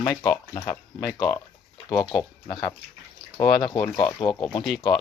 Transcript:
ไม่เกาะนะครับ ไม่เกาะตัวกบนะครับ เพราะว่าถ้าโคนเกาะตัวกบบางทีเกาะ